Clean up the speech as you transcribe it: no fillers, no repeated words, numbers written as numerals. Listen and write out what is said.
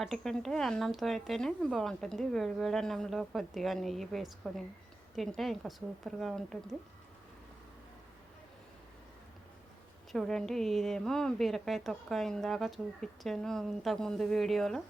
వాటికంటే అన్నంతో అయితేనే బాగుంటుంది. వేడి వేడి అన్నంలో కొద్దిగా నెయ్యి వేసుకొని తింటే ఇంకా సూపర్గా ఉంటుంది. చూడండి, ఇదేమో బీరకాయ తొక్క ఇందాక చూపించాను ఇంతకుముందు వీడియోలో.